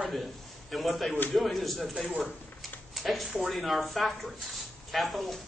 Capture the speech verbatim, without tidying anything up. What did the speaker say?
Did. And what they were doing is that they were exporting our factories, capital.